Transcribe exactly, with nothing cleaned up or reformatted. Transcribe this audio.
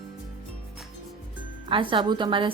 આ સાબુ તમારા.